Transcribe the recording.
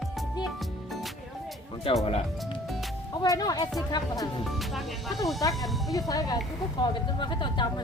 ของเจ้าก็ละ เอาไว้นอกแอซิดครับ เขาต้องจักกันไปอยู่ไสกันกูก็ขอกันจนว่าเขาเจ้าจำ